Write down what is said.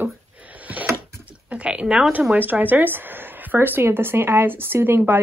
Okay, now onto moisturizers. First, we have the St. Ives Soothing Body